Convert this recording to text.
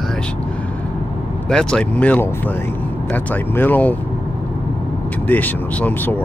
Gosh, that's a mental thing. That's a mental condition of some sort.